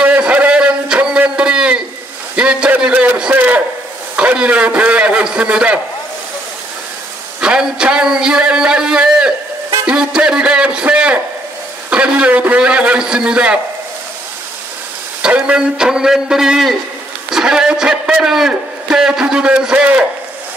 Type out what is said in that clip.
살아가는 청년들이 일자리가 없어 거리를 배회하고 있습니다. 한창 일할 나이에 일자리가 없어 거리를 배회하고 있습니다. 젊은 청년들이 사회 첫발을 내디디면서.